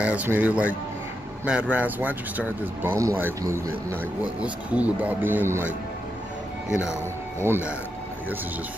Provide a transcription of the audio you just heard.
Asked me, they're like, Mad Raz, why'd you start this Bumlife movement? And like, what's cool about being like, you know, on that? I guess it's just